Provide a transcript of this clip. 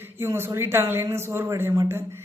இவங்க சொல்லிட்டாங்களேன்னு சோர்வடைய மாட்டேன்.